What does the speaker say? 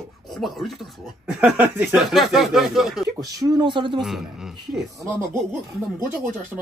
ここまで歩いてきたんですか？結構収納されてますよね。綺麗です。まあまあ、ごちゃごちゃして。